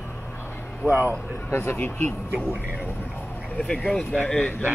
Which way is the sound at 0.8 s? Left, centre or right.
Right.